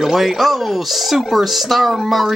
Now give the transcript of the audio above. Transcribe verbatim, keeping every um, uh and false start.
Away. Oh, Superstar Mario!